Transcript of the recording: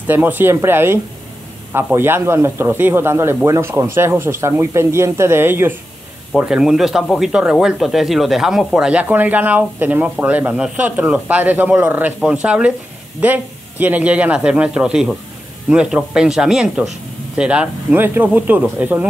Estemos siempre ahí apoyando a nuestros hijos, dándoles buenos consejos, estar muy pendiente de ellos, porque el mundo está un poquito revuelto. Entonces, si los dejamos por allá con el ganado, tenemos problemas. Nosotros, los padres, somos los responsables de quienes lleguen a ser nuestros hijos. Nuestros pensamientos serán nuestro futuro. Eso